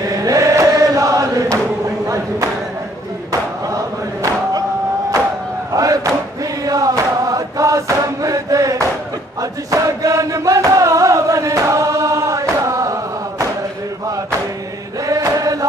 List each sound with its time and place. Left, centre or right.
0.1 s chant: right
2.0 s a sound: right
3.3 s chant: right
5.7 s a sound: right
6.6 s chant: right
15.0 s chant: right